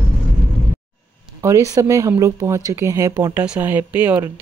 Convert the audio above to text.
और इस समय हम लोग पहुंच चुके हैं पांवटा साहिब पे। और